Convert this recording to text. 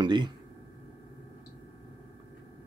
Ndi.